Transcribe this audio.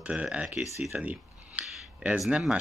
Elkészíteni. Ez nem más.